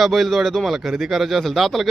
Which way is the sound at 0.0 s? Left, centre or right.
Centre.